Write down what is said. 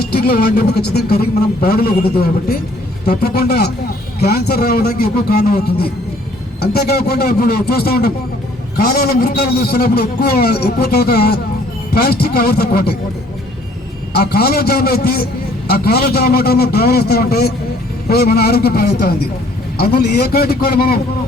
ప్లాస్టిక్లో వాడినప్పుడు ఖచ్చితంగా కరిగి మనం బాడీలో ఉంటుంది కాబట్టి తప్పకుండా క్యాన్సర్ రావడానికి ఎక్కువ కారణం అవుతుంది. అంతేకాకుండా ఇప్పుడు చూస్తూ ఉంటాం, కాలువలో మురికాలు చూస్తున్నప్పుడు ఎక్కువ ఎక్కువ చోట ప్లాస్టిక్ కవర్స్ ఎక్కువ ఉంటాయి. ఆ కాలువ జామ్ అయితే ఆ కాలువ జామ్ అవడంలో దోమలు వస్తూ ఉంటాయి, పోయి మన ఆరోగ్యం పాడవుతూ ఉంది. అందువల్ల ఏ కాటికి కూడా మనం.